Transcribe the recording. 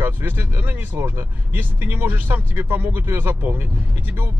Если она несложна, если ты не можешь сам, тебе помогут ее заполнить, и тебе